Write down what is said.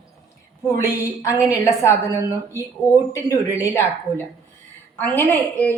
പുളി അങ്ങനെയുള്ള സാധനമൊന്നും ഈ ഓട്ടിന്റെ ഉരുളിയിലാക്കൂല. അങ്ങനെ.